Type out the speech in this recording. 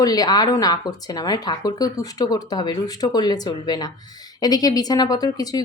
করলে আরও না করছে না, মানে ঠাকুরকেও তুষ্ট করতে হবে, রুষ্ট করলে চলবে না। এদিকে বিছানাপত্র কিছুই।